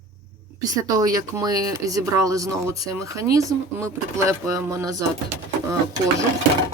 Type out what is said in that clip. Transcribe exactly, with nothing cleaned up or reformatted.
Після того, як ми зібрали знову цей механізм, ми приклепуємо назад кожух.